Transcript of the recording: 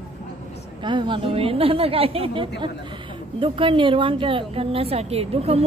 काय मला होईना ना, काय दुःख निर्माण करण्यासाठी दुःख.